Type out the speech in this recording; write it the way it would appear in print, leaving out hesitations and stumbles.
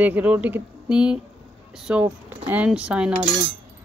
देखिए रोटी कितनी soft and shine आ रही है।